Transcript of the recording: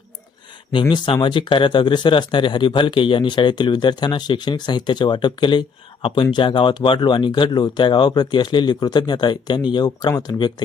नेहमीच सामाजिक कार्यात अग्रेसर असणारे हरी भालके यांनी शाळेतील विद्यार्थ्यांना शैक्षणिक साहित्याचे वाटप केले. आपण ज्या गावात वाढलो आणि घडलो त्या गावाप्रती असलेली कृतज्ञता त्यांनी या उपक्रमातून व्यक्त.